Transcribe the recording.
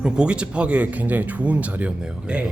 그럼 고깃집 하기에 굉장히 좋은 자리였네요. 네.